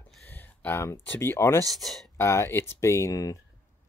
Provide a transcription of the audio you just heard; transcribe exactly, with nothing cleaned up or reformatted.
Um, to be honest, uh, it's been